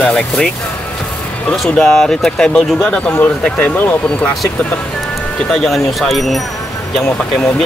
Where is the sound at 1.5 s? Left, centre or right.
Centre.